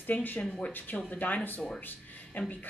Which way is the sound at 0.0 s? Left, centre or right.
Left.